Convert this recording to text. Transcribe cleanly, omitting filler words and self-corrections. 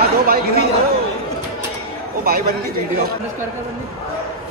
दो भाई, ओ भाई बन गई वीडियो।